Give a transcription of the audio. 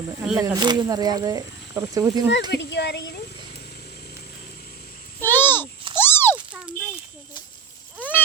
നല്ല എന്ത് ചെയ്യുമെന്നറിയാതെ കുറച്ച് ബുദ്ധിമുട്ട്. പിടിക്കുവാരെങ്കിലും.